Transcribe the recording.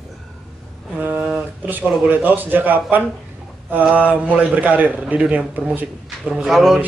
Terus kalau boleh tahu sejak kapan mulai berkarir di dunia permusikan Kalau Indonesia?